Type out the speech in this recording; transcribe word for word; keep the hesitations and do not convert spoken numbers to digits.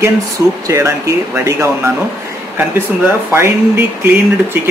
Chicken soup చేయడానికి రెడీగా ఉన్నాను. కనిపిస్తుంది కదా, finely cleaned chicken.